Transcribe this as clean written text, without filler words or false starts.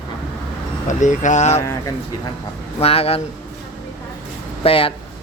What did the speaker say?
สวัสดีครับ มากันกี่ท่านครับ มากัน8